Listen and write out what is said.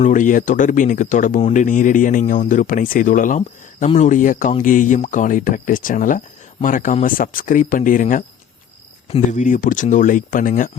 நம்மளுடைய தொடர்பு எனக்கு தொடர்பு கொண்டு நேரடியாக நீங்கள் வந்து விற்பனை செய்து கொள்ளலாம். நம்மளுடைய காங்கேயம் காலை டிராக்டர்ஸ் சேனலை மறக்காமல் சப்ஸ்கிரைப் பண்ணிடுங்க. இந்த வீடியோ பிடிச்சிருந்தோ லைக் பண்ணுங்கள்.